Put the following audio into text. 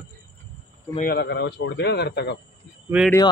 तुम्हें क्या लग रहा है वो छोड़ देगा घर तक अब? वीडियो।